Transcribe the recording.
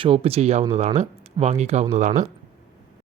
Shop ചെയ്യാവുന്നതാണ്, വാങ്ങിക്കാവുന്നതാണ്.